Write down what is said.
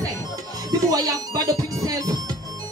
The boy bad up himself.